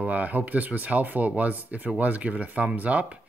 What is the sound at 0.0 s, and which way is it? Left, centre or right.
Speech, right.